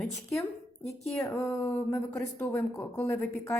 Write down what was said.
Які ми використовуємо, коли випікаємо.